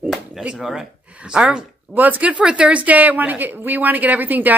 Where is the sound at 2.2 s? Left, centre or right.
Right.